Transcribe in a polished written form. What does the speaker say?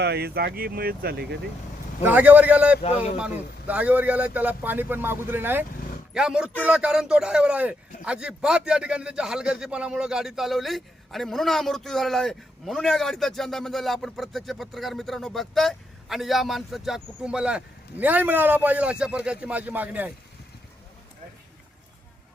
हे जागी मयत झाले का ते? जागेवर गेलाय माणूस, जागेवर गेलाय, त्याला पाणी पण मागू दिले नाही. या मृत्यूला कारण तो ड्रायव्हर आहे. अजिबात या ठिकाणी त्याच्या हलगर्जीपणामुळे गाडी चालवली आणि म्हणून हा मृत्यू झालेला आहे. म्हणून या गाडीचा चंदा झाला. आपण प्रत्यक्ष पत्रकार मित्रांनो बघताय आणि या माणसाच्या कुटुंबाला न्याय मिळाला पाहिजे अशा प्रकारची माझी मागणी आहे.